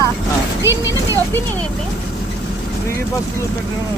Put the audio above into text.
దీని మీద మీ ఒపీనియన్ ఏంటి? ఫ్రీ బస్సులు పెట్టడం.